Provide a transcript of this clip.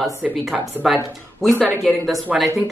Sippy cups, but we started getting this one, I think.